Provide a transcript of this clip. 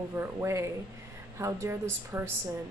Covert way. How dare this person